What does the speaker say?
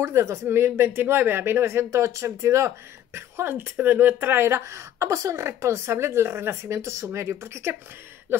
De 2029 a 1982, pero antes de nuestra era, ambos son responsables del renacimiento sumerio, porque es que los